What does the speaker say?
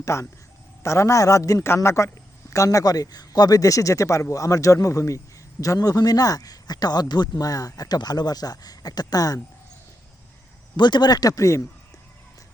টান। তারা না রাত দিন কান্না করে, কান্না করে, কবে দেশে যেতে পারবো, আমার জন্মভূমি। জন্মভূমি না একটা অদ্ভুত মায়া, একটা ভালোবাসা, একটা টান, বলতে পারো একটা প্রেম।